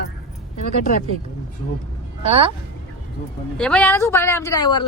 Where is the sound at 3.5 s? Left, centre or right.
Centre.